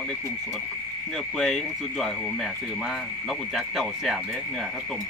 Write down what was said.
ได้กุ้งสด เนื้อเปื่อยแห่งสุดยอดครับผม แม่ซื้อมา แล้วกูจักเจ้าแซ่บเด้ เนื้อถ้าต้ม